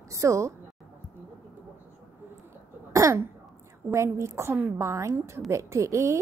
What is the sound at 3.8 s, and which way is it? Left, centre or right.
A woman's voice, right.